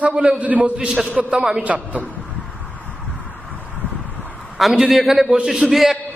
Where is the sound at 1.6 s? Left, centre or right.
Right.